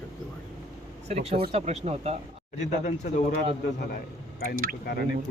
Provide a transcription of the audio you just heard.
शक्ती वाढेल. सर, एक शेवटचा प्रश्न होता. अजितदादांचा दौरा रद्द झाला आहे, काय नेमकं कारण आहे?